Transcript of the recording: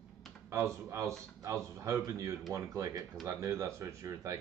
I was hoping you would one click it because I knew that's what you were thinking.